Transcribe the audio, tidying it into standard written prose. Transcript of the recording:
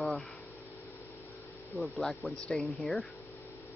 Little black one staying here.